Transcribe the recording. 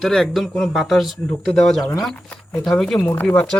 ভিতরে একদম কোনো বাতাস ঢুকতে দেওয়া যাবে না। এটা হবে কি মুরগির বাচ্চা।